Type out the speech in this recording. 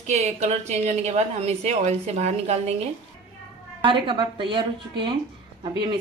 इसके colour change होने के बाद हम इसे ऑयल से बाहर निकाल देंगे। हमारे कबाब तैयार हो चुके हैं। अभी हम।